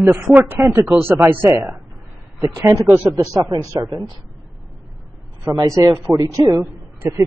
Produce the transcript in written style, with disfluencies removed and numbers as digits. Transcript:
The four canticles of Isaiah, the canticles of the suffering servant, from Isaiah 42 to